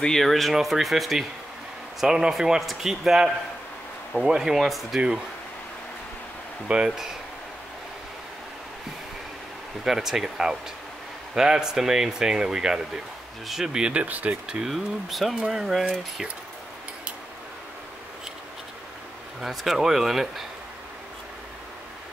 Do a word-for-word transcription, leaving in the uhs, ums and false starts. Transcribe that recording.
The original three fifty. So I don't know if he wants to keep that or what he wants to do, but we've got to take it out. That's the main thing that we got to do. There should be a dipstick tube somewhere right here. Uh, it's got oil in it.